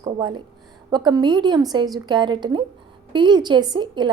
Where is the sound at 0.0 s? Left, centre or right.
Centre.